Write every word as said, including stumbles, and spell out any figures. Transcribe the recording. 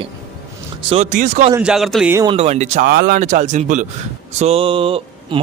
So తీసుకోవాల్సిన జాగ్రత్తలు ఏమి ఉండవండి, చాలా అంటే చాలా సింపుల్. సో.